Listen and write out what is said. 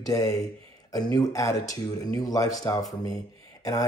Day, a new attitude, a new lifestyle for me. And I